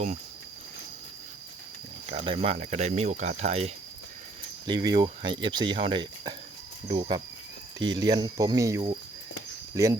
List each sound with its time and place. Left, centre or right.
2.0 s speech: right